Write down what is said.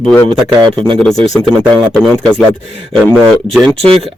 Byłoby taka pewnego rodzaju sentymentalna pamiątka z lat młodzieńczych.